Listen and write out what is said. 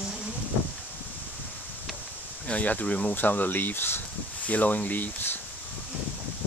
You have to remove some of the leaves, yellowing leaves.